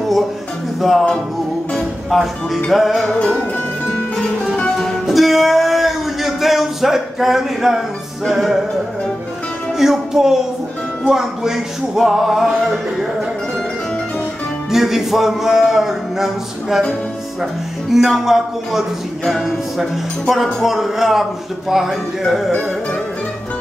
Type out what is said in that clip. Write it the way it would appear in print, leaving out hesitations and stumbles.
Lua que dá luz à escuridão. Deu-lhe Deus aquela herança e o povo, quando enxovalha, de difamar não se cansa, não há como a vizinhança para pôr rabos de palha.